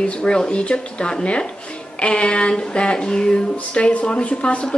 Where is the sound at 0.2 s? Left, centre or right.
Left.